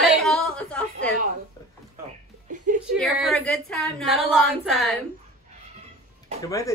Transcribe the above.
Let's all sip. Oh. Here for a good time, not a long time.